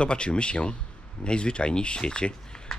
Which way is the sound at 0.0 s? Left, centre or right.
Left.